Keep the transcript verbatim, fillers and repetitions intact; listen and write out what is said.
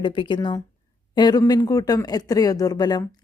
പ്പിക്കുന്നു. എറുമ്പിൻ കൂട്ടം എത്രയോ ദുർബലം!